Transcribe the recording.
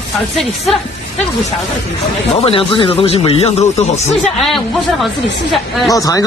好吃，你试了，这个不小，这个老板娘这里的东西每一样都好吃。试一下，哎，我不说好吃，你试一下。那我尝一个。